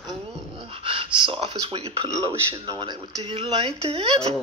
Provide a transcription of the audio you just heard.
Ooh, soft is when you put lotion on it. Do you like that? Oh.